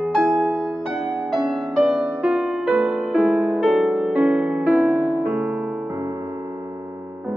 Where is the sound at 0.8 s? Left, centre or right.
Centre.